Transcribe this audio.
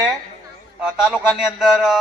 તાલુકાની અંદર.